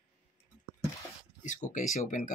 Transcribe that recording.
इसको कैसे ओपन कर।